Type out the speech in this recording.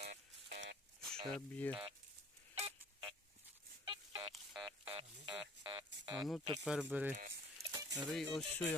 Ще б'є. А ну тепер бери. Рий, ось що я.